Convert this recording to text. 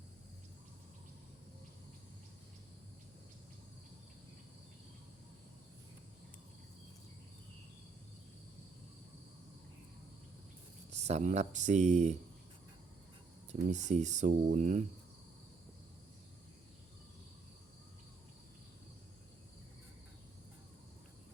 สำหรับ 4 จะมี 40